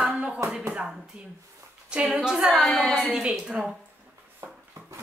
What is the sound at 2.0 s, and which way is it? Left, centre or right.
A woman's voice, centre.